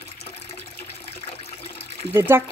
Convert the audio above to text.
The duck